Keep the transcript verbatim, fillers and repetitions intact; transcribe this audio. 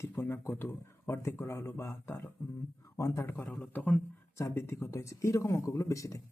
পরিমাপ কত, অর্ধেক করা হলো বা তার ওয়ান থার্ড করা হলো, তখন চাপ বৃদ্ধি কত হয়েছে, এইরকম অঙ্কগুলো বেশি দেয়।